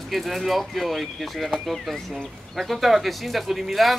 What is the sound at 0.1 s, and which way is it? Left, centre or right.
Speech, centre.